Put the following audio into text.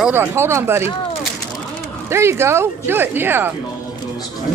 Hold on, hold on, buddy. There you go. Do it, yeah.